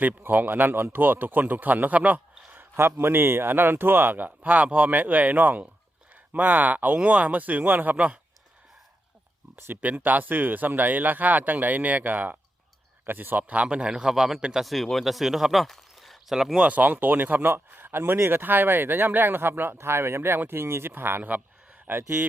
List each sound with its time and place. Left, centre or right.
0.2 s speech: right
2.0 s a sound: right
2.7 s speech: right
9.8 s speech: right
13.5 s a man's voice: right
13.9 s a man's voice: centre
15.6 s a sound: centre
16.3 s a man's voice: centre
16.6 s speech: right
21.2 s a sound: right